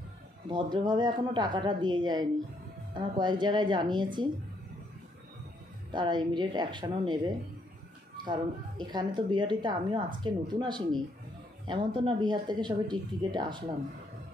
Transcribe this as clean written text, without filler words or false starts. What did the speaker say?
ভদ্রভাবে এখনও টাকাটা দিয়ে যায়নি। আমার কয়েক জায়গায় জানিয়েছি, তারা ইমিডিয়েট অ্যাকশানও নেবে। কারণ এখানে তো বিরাটিতে আমিও আজকে নতুন আসিনি, এমন তো না বিহার থেকে সবে টিকটিকেটে আসলাম।